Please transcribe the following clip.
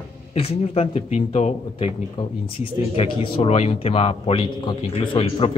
El señor Dante Pinto, técnico, insiste en que aquí solo hay un tema político, que incluso el propio